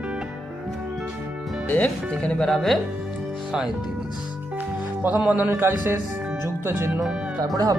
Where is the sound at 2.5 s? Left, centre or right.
Centre.